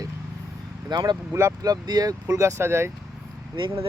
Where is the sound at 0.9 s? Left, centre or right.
Right.